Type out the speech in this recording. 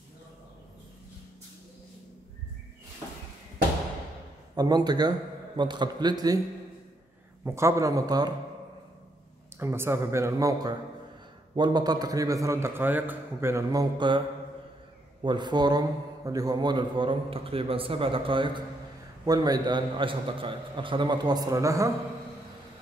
المنطقة منطقة بلتلي مقابل المطار. المسافة بين الموقع والمطار تقريبا 3 دقائق، وبين الموقع والفورم اللي هو مول الفورم تقريبا 7 دقائق، والميدان 10 دقائق. الخدمات واصلة لها.